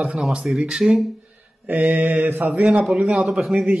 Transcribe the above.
έρθει να μας στηρίξει. Θα δει ένα πολύ δυνατό παιχνίδι.